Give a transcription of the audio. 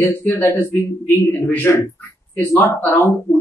Healthcare that is being envisioned is not around.